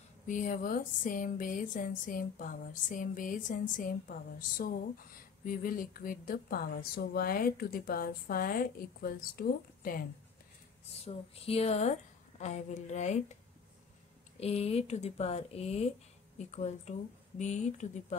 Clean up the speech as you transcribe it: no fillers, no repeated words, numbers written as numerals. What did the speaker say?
We have a same base and same power, same base and same power. So we will equate the power. So y to the power 5 equals to 10. So here I will write a to the power a equal to b to the power.